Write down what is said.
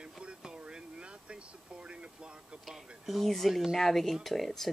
Easily navigate to it. So